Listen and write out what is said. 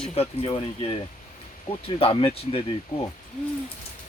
집 같은 경우는 이게 꽃들도 안 맺힌 데도 있고.